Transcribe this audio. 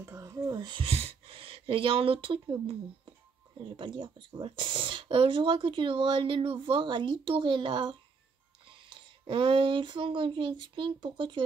Je vais dire un autre truc, mais bon, je vais pas le dire parce que voilà. Je crois que tu devras aller le voir à Littorella. Il faut que tu expliques pourquoi tu